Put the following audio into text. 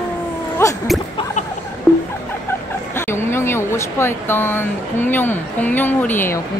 용용이 오고 싶어 했던 공룡홀이에요.